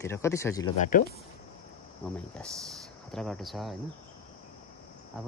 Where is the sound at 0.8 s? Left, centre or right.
Left.